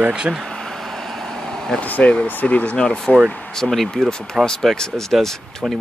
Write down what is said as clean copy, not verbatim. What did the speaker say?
Direction. I have to say that a city does not afford so many beautiful prospects as does 21.